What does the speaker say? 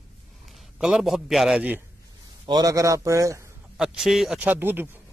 Colour बहुत प्यारा है जी। और अगर आप अच्छा दूध।